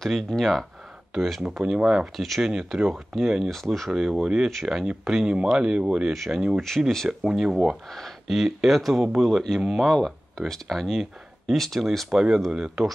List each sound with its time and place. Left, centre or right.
0.0 s speech: centre
1.6 s speech: centre
2.1 s speech: centre
3.4 s speech: centre
3.9 s speech: centre
6.1 s speech: centre
6.8 s speech: right
7.1 s speech: centre
7.9 s speech: centre
9.9 s a sound: centre
10.4 s speech: centre
12.1 s speech: centre